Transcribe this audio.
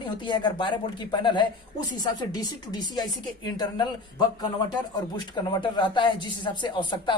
होती है। अगर 12 वोल्ट की पैनल है उस हिसाब से DC to DC IC के internal buck converter और बूस्ट कन्वर्टर रहता है, जिस हिसाब से आवश्यकता।